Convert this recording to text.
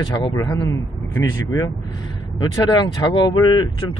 작업을 하는 분이시고요. 이 차량 작업을 좀